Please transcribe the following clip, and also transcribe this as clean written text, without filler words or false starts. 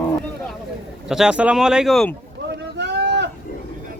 চাচা আসসালামু আলাইকুম।